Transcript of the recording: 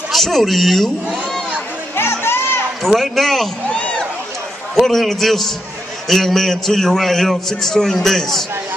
True to You. But right now, I want to introduce a young man to you right here on six-string bass.